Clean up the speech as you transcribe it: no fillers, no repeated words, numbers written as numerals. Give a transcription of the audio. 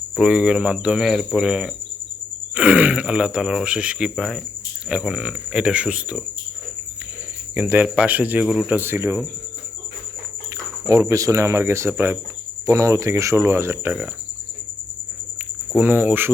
প্রয়োগের মাধ্যমে এরপরে আল্লাহ তাআলার অশেষ কৃপায় এখন এটা সুস্থ। কিন্তু এর পাশে যে গরুটা ছিল ওর পেছনে আমার গেছে প্রায় 15 থেকে 16 হাজার টাকা। কোনো ওষুধ।